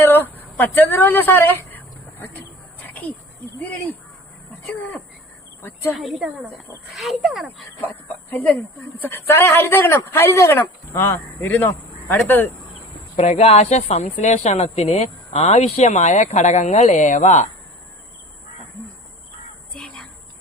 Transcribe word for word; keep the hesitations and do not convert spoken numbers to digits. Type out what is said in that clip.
നിറോ പച്ച നിറമല്ലേ സാറേ? ചക്കി, എന്തിനടി പച്ച നിറം? പച്ച ഹരിതഗണം. ഹരിതഗണം. ഹരിതഗണം സാറേ, ഹരിതഗണം, ഹരിതഗണം. ആ, ഇരുന്നോ. അടുത്തത്, പ്രകാശ സംശ്ലേഷണത്തിന് ആവശ്യമായ ഘടകങ്ങൾ ഏവ? ജലം.